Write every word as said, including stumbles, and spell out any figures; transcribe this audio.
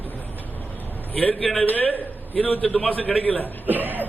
ஏற்கனவே இருபத்தெட்டு மாசம் கிடைக்கல.